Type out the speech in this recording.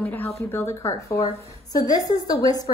Me to help you build a cart for. So this is the Whisper.